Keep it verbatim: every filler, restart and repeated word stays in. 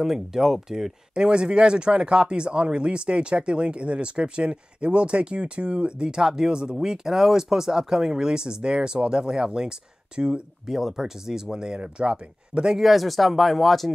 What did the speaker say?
Something dope, dude. Anyways, if you guys are trying to cop these on release day, check the link in the description. It will take you to the top deals of the week, and I always post the upcoming releases there, so I'll definitely have links to be able to purchase these when they end up dropping. But thank you guys for stopping by and watching.